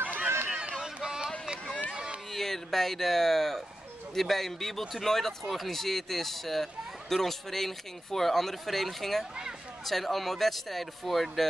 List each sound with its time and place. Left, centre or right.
0.0 s run: right
0.5 s run: right
2.3 s speech: centre